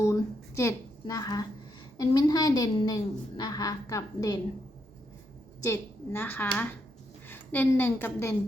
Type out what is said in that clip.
0 7 นะคะแอดมินให้เด่น 1 นะคะ กับเด่น 7 นะคะ เด่น 1 กับเด่น